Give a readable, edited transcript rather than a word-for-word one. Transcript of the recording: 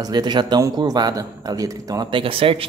As letras já estão curvadas, a letra, então ela pega certinho.